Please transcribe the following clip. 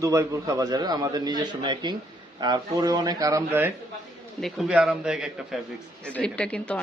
Dubai burqa বাজারে আমাদের নিজস্ব মেকিং, আর পরে অনেক আরামদায়ক, দেখুন খুবই আরামদায়ক একটা ফ্যাব্রিক্স। স্লিপটা কিন্তু।